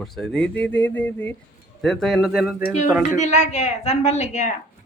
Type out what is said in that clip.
দি দি দি দি দি দে তো এনে দে, এনে দে। তোর কেউ যদি লাগে জানবার লেগে।